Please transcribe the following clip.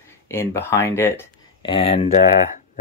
in behind it, and